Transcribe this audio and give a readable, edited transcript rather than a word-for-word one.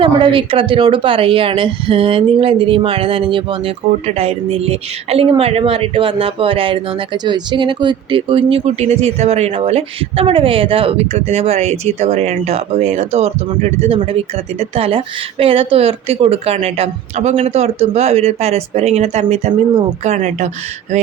നമ്മുടെ വിക്രത്തിനോട് പറയുകയാണ്, നിങ്ങൾ എന്തിനീ മഴ നനഞ്ഞു പോകുന്നത്, കോട്ടിടായിരുന്നില്ലേ, അല്ലെങ്കിൽ മഴ മാറിയിട്ട് വന്നാൽ പോരായിരുന്നോ എന്നൊക്കെ ചോദിച്ച് ഇങ്ങനെ കുഞ്ഞു കുട്ടീനെ ചീത്ത പറയണ പോലെ നമ്മുടെ വേദ വിക്രത്തിനെ ചീത്ത പറയാണ് കേട്ടോ. അപ്പോൾ വേഗം തോർത്തുമുണ്ടെടുത്ത് നമ്മുടെ വിക്രത്തിന്റെ തല വേദ തോർത്തി കൊടുക്കുകയാണ് കേട്ടോ. അപ്പോൾ ഇങ്ങനെ തോർത്തുമ്പോൾ അവർ പരസ്പരം ഇങ്ങനെ തമ്മി തമ്മി നോക്കുകയാണ് കേട്ടോ.